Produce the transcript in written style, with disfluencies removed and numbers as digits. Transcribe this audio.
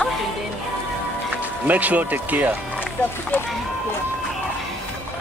Twendeni. Make sure take care. Take good care.